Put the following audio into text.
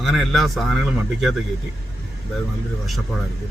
അങ്ങനെ എല്ലാ സാധനങ്ങളും വണ്ടിക്കകത്ത് കയറ്റി. അതായത് നല്ലൊരു കഷ്ടപ്പാടായിരുന്നു.